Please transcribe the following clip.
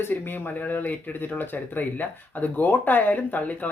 സിനിമയും മലയാളികൾ ഏറ്റെടുത്തിട്ടുള്ള ചരിത്രമില്ല. അത് ഗോട്ടായാലും.